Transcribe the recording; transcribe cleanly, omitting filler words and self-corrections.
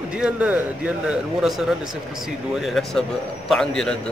ديال المراسله اللي صيفط السيد الوالي على حساب الطعن ديال هذا.